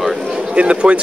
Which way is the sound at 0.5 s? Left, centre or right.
Right.